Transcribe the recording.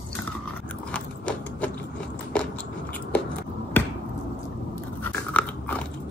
(no speech)